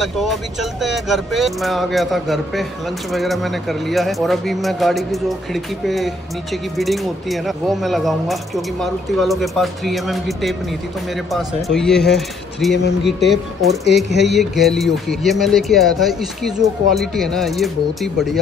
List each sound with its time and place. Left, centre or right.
0.0 s speech: centre